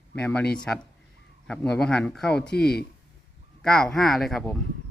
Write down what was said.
แม่มารีชัด ครับงวดวังหันเข้าที่ 95 เลยครับผม